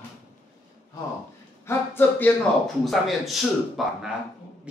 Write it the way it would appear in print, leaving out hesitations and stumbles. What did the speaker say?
哦，它这边哦，谱上面翅膀啊。